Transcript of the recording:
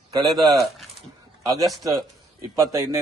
ಕಳೆದ ಆಗಸ್ಟ್ 25ನೇ.